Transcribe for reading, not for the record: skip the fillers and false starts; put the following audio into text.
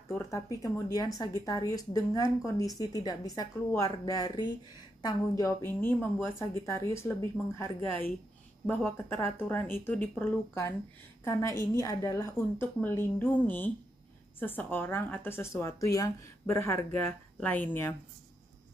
Tapi kemudian Sagittarius dengan kondisi tidak bisa keluar dari tanggung jawab ini membuat Sagittarius lebih menghargai bahwa keteraturan itu diperlukan karena ini adalah untuk melindungi seseorang atau sesuatu yang berharga lainnya.